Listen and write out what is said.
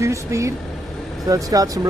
2-speed, so that's got some